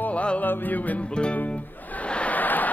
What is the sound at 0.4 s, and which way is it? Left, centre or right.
Music, left.